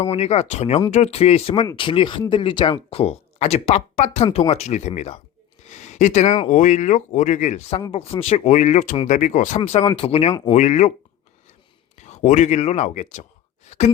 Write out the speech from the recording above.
성훈이가 전영조 뒤에 있으면 줄이 흔들리지 않고 아주 빳빳한 동아줄이 됩니다. 이때는 516, 561, 쌍복승식 516 정답이고 삼쌍은 두군형 516, 561로 나오겠죠.